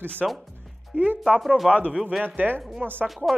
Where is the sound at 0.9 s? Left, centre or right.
Right.